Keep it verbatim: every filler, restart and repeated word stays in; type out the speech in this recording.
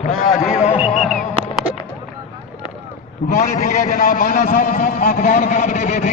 वाह जी वाह। वारिद गया जनाब माना साहब अखबार क्लब दे।